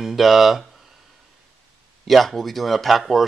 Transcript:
And yeah, we'll be doing a Pack War